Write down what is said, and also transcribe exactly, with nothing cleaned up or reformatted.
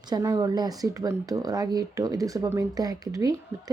ಚೆನ್ನಾಗಿ ಒಳ್ಳೆ ಹಸಿಟ್ಟು ಬಂತು ರಾಗಿ ಹಿಟ್ಟು. ಇದಕ್ಕೆ ಸ್ವಲ್ಪ ಮೆಂತ್ಯ ಹಾಕಿದ್ವಿ ಮತ್ತು.